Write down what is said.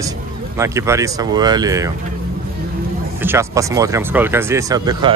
На Кипарисовую аллею. Сейчас посмотрим, сколько здесь отдыхает.